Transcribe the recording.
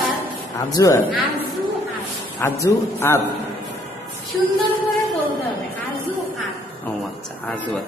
আজুয়াত। আজুয়াত। আজুয়াত। সুন্দর করে বলতে হবে, আজুয়াত। ও আচ্ছা, আজুয়াত।